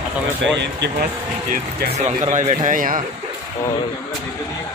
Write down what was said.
तो इनके पास शुभंकर भाई बैठा है यहाँ और।